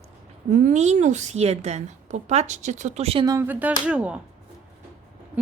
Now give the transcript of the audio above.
Minus 1. Popatrzcie, co tu się nam wydarzyło.